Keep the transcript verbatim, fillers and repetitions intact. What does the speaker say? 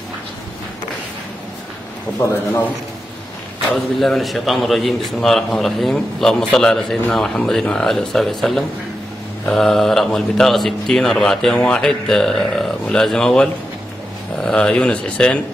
تفضل يا جناب. أعوذ بالله من الشيطان الرجيم، بسم الله الرحمن الرحيم، اللهم صل على سيدنا محمد وعلى آله وصحبه وسلم. آه، رقم البطاقة ستين أربعتين واحد، آه، ملازم أول آه، يونس حسين.